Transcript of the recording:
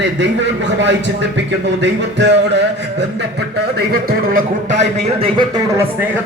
ദൈവോന്മുഖമായി ചിന്തിപ്പിക്കുന്നു. ദൈവത്തോട് ബന്ധപ്പെട്ട് ദൈവത്തോടുള്ള കൂട്ടായ്മയിൽ, ദൈവത്തോടുള്ള സ്നേഹ.